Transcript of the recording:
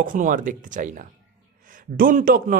কখনো আর দেখতে চাই না। Don't talk.